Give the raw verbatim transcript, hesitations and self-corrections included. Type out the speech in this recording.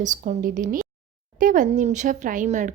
ಬೇಯಿಸ್ಕೊಂಡಿದ್ದೀನಿ. ಮತ್ತು ಒಂದು ನಿಮಿಷ ಫ್ರೈ ಮಾಡಿ.